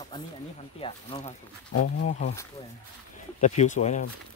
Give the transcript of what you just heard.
อันนี้พันธุ์เตี้ยอันนั้นพันธุ์สูง อ๋อครับ แต่ผิวสวยนะครับ